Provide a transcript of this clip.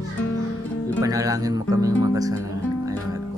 Ipanalangin mo kami makasalanan, ngayon at kung